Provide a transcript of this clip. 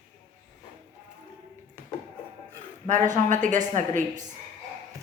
Para siyang matigas na grapes.